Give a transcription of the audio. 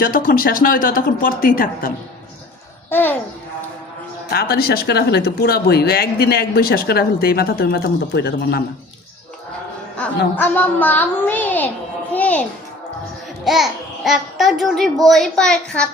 যতক্ষণ শেষ না হইতো ততক্ষণ পড়তেই থাকতাম। হ্যাঁ। তাড়াতাড়ি শেষ করে ফেলাইতো পুরা বই, ওই একদিনে এক বই শেষ করে ফেলতো, এই মাথা তো ওই মাথার মতো পড়া তোমার নানা। আমার মাম্মি, হ্যাঁ, একটা যদি বই পায়।